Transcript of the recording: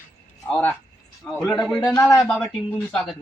આવરા. ફૂલડા બુલડા ના લાય બાબા, ટીંગુનું સ્વાગત.